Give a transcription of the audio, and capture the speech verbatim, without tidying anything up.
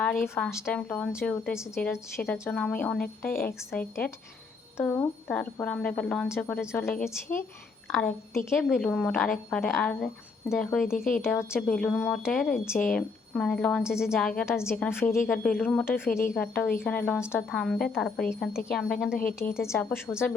আর এই first time লঞ্চে উঠেছে যেটা, সেটার জন্য আমি অনেকটাই এক্সাইটেড। তো তারপর আমরা এবার লঞ্চে করে চলে গেছি আরেকদিকে বেলুড় মঠ আরেক পারে। আর দেখো এদিকে এটা হচ্ছে বেলুড় মঠের যে মানে লঞ্চের যে জায়গাটা, যেখানে ফেরিঘাট, বেলুড় মঠের ফেরিঘাটটা, ওইখানে লঞ্চটা থামবে। তারপর এখান থেকে আমরা কিন্তু হেঁটে হেঁটে যাবো সোজা।